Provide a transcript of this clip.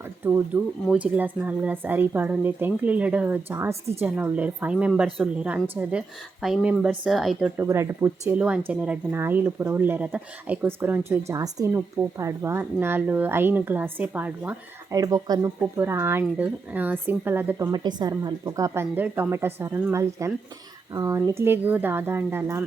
ತೂದು 3 glass 4 glass ಅರಿ ಪಾಡೊಂದಿತ್ತೆ. ಎಂಕ್ಲೆ ಇಲ್ಲಡ್ ಜಾಸ್ತಿ ಜನ ಉಲ್ಲೆರ್, 5 ಮೆಂಬರ್ಸ್ ಉಲ್ಲೆರ್. ಅಂಚಾದ್ 5 ಮೆಂಬರ್ಸ್ ಐತೊಟ್ಟುಗು ರಡ್ಡ್ ಪುಚ್ಚೆಲು ಅಂಚನೆ ರಡ್ಡ್ ನಾಯಿಲು ಪೂರ ಉಲ್ಲೆರತ, ಐಕೋಸ್ಕರ ಒಂಚೂರು ಜಾಸ್ತಿ ನುಪ್ಪು ಪಾಡುವ, 4-5 ಗ್ಲಾಸೇ ಪಾಡುವ. ಐಡ್ ಬೊಕ್ಕ ನುಪ್ಪು ಪೂರ ಆಂಡ್. ಸಿಂಪಲ್ ಆದ್ ಟೊಮೆಟೊ ಸಾರು ಮಲ್ಪುಗ ಪಂದ್ ಟೊಮೆಟೊ ಸಾರನ್ ಮಲ್ತೆ. ನಿಕ್ಲೆಗ್ ದಾದಾಂಡಲ.